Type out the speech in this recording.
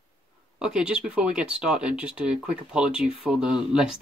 Okay, just before we get started, just a quick apology for the less